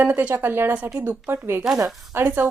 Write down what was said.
जनतेच्या कल्याणासाठी दुप्पट वेगानं आणि.